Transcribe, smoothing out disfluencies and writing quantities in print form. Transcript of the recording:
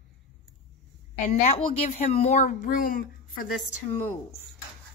And that will give him more room for this to move.